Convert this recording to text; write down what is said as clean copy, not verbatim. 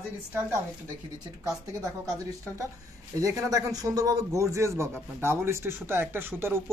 কাজের স্টাইলটা আমি একটু দেখিয়ে দিচ্ছি, একটু কাছ থেকে দেখো কাজের স্টাইলটা। এই যে এখানে দেখেন সুন্দরভাবে গর্জিয়াস ভাবে আপনার ডাবল স্টিচ সুতা, একটা সুতার উপর।